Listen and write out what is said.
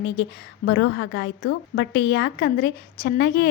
ಬರೋ ಹಾಗಾಯಿತು. ಬಟ್ ಯಾಕಂದರೆ ಚೆನ್ನಾಗೇ.